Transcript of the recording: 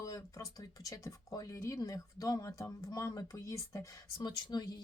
Просто відпочити в колі рідних, вдома, там в мами поїсти смачної.